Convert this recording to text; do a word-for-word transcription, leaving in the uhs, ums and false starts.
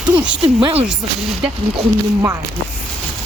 Думаю, що ти мелиш взагалі, де там нікого немає.